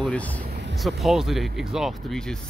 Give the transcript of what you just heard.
This supposedly the exhaust to be just